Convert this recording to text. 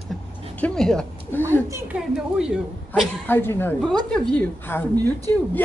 Come here. I think I know you. How do you know? Both of you. How? From YouTube.